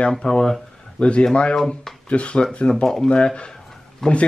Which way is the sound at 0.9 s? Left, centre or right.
Left.